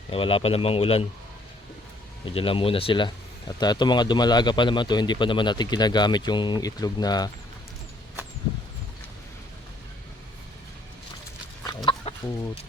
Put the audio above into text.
Eh, wala pa namang ulan. Medyo lang muna sila. At ito mga dumalaga pa naman to, hindi pa naman natin ginagamit yung itlog na ay,